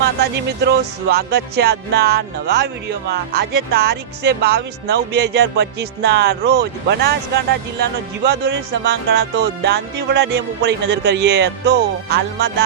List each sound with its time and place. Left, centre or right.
0.2 s speech: right